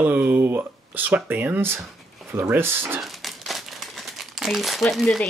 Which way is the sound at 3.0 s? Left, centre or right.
Centre.